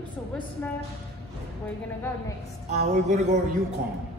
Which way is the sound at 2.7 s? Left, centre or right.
Right.